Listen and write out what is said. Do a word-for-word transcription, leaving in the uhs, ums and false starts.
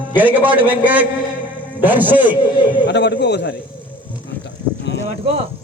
గరికపాటి వెంకట్ దర్శి. అట పట్టుకో ఒకసారి. పట్టుకో.